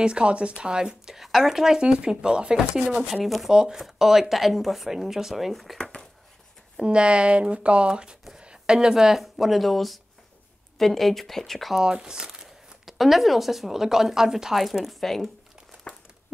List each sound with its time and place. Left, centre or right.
0.0 s speech: right
3.3 s speech: centre
3.5 s speech: centre
5.8 s a sound: centre
6.8 s speech: centre
11.7 s speech: centre